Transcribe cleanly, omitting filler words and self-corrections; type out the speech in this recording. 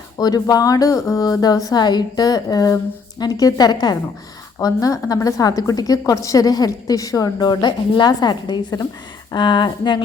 ഒരുപാട് ദിവസമായിട്ട് എനിക്ക് തിരക്കായിരുന്നു. ഒന്ന്, നമ്മുടെ സാത്തിക്കുട്ടിക്ക് കുറച്ചൊരു ഹെൽത്ത് ഇഷ്യൂ ഉള്ളതുകൊണ്ട് എല്ലാ സാറ്റർഡേയ്സിലും ഞങ്ങൾ.